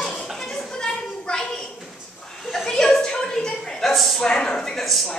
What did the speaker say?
You can't just put that in writing. A video is totally different. That's slander. I think that's slander.